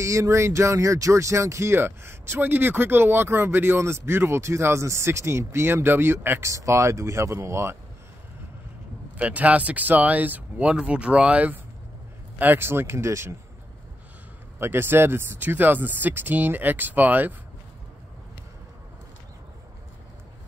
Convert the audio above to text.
Ian Rain down here at Georgetown Kia. Just want to give you a quick little walk around video on this beautiful 2016 BMW X5 that we have on the lot. Fantastic size, wonderful drive, excellent condition. Like I said, it's the 2016 X5.